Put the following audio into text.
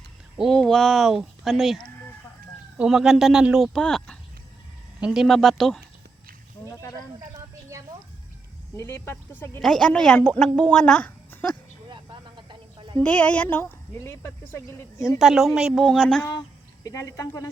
Oh, wow. Ano yan? Oh, maganda ng lupa. Hindi mabato. Nung nakaraan. Nilipat ko sa gilid. Ay, ano yan? Nagbunga na. Hindi, ayan oh. Nilipat ko sa gilid. Yung talong may bunga na. Ano, pinalitan ko ng